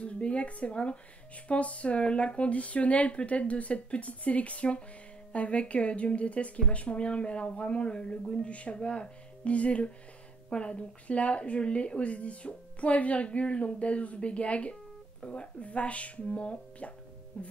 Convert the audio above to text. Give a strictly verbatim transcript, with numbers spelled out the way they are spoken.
Begag, c'est vraiment, je pense, euh, l'inconditionnel peut-être de cette petite sélection avec euh, Dieu me déteste qui est vachement bien, mais alors vraiment le, le Gone du Chabat, lisez-le. Voilà, donc là je l'ai aux éditions Point Virgule, donc d'Azouz Begag. Voilà, vachement bien.